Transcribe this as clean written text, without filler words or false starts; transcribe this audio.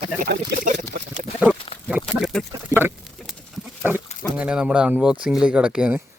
അങ്ങനെ നമ്മുടെ അൺബോക്സിങ്ങിലേക്ക് കിടക്കുകയാണ്.